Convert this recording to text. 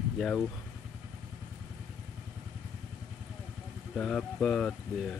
Jauh. Dapat dia.